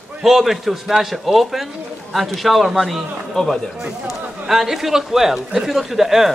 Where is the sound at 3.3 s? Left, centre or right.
Centre.